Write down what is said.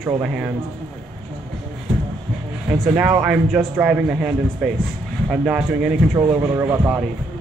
Control the hand. And so now I'm just driving the hand in space. I'm not doing any control over the robot body.